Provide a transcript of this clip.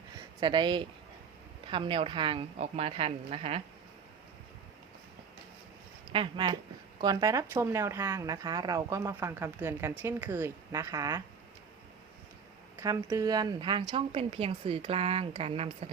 จะได้ ทำแนวทางออกมาทันนะคะ อ่ะมาก่อนไปรับชมแนวทางนะคะ เราก็มาฟังคำเตือนกันเช่นเคยนะคะ คำเตือนทางช่องเป็นเพียงสื่อกลางการนำเสน